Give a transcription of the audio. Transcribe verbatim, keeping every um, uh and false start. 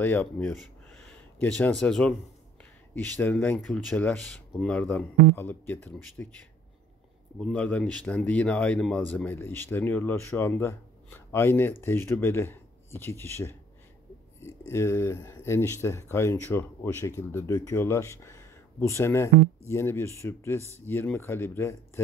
Yapmıyor. Geçen sezon işlenilen külçeler bunlardan alıp getirmiştik. Bunlardan işlendi. Yine aynı malzemeyle işleniyorlar şu anda. Aynı tecrübeli iki kişi, e, enişte kayınço o şekilde döküyorlar. Bu sene yeni bir sürpriz, yirmi kalibre.